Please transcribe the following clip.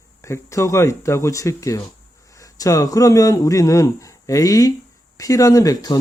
벡터가 있다고 칠게요. 자, 그러면 우리는 A, P라는 벡터는